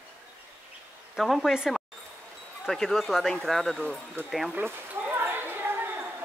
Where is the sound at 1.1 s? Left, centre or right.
Centre.